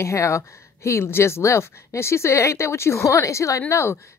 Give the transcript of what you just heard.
How he just left. And she said, ain't that what you wanted? And she's like, no.